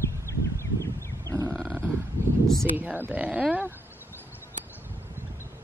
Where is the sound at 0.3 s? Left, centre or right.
Left.